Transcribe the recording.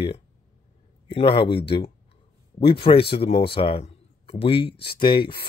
You know how we do. We pray to the Most High. We stay.